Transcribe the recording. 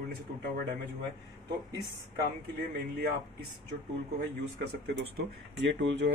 से टूटा हुआ, डैमेज हुआ है, तो इस काम के लिए मेनली आप इस जो टूल को है यूज़ कर सकते हैं दोस्तों। ये टूल जो है।